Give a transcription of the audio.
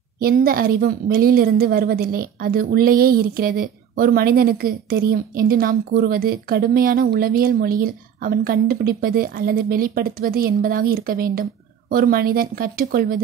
எந்த அறிவும் வெளியிலிருந்து வருவதில்லை, அது உள்ளேயே இருக்கிறது. ஒரு மனிதனுக்கு தெரியும் என்று நாம் கூறுவது கடுமையான உளவியல் மொழியில் அவன் கண்டுபிடிப்பது அல்லது வெளிப்படுத்துவது என்பதாக இருக்க வேண்டும். ஒரு மனிதன் கற்றுக்கொள்வது.